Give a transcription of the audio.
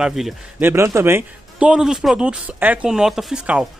Maravilha. Lembrando também, todos os produtos é com nota fiscal.